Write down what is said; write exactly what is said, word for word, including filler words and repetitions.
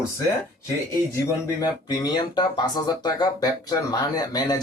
করছে, সে এই জীবন বীমা প্রিমিয়ামটা পাঁচ হাজার টাকা ব্যবসার মানে ম্যানেজার।